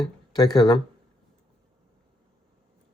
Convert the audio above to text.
Takalım.